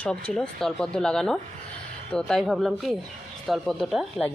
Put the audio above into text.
শখ ছিল স্থলপদ্ম লাগানোর, তো তাই ভাবলাম কি স্থলপদ্মটা লাগিয়ে।